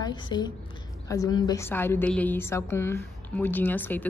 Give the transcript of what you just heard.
Vai ser fazer um berçário dele aí só com mudinhas feitas.